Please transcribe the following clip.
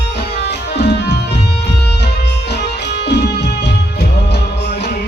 (no speech)